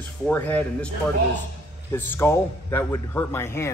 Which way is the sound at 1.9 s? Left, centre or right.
Centre.